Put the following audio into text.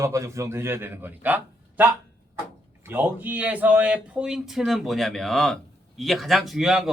바꿔주고 부정도 해줘야 되는 거니까. 자, 여기에서의 포인트는 뭐냐면 이게 가장 중요한 거.